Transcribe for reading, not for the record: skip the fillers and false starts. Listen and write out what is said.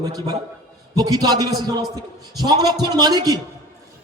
নাকি ভাই? প্রকৃত আদিবাসী সমাজ থেকে। সংরক্ষণ মানে কি?